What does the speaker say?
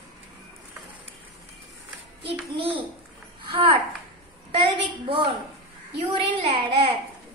Kidney, heart, pelvic bone, urine bladder.